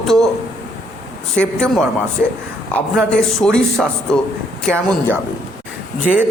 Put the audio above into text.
তো সেপ্টেম্বর মাসে আপনাদের শরীর স্বাস্থ্য কেমন যাবে? যেহেতু